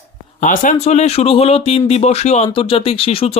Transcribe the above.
আসানসোলে শুরু হলো 3 দিবসীয় আন্তর্জাতিক শিশু।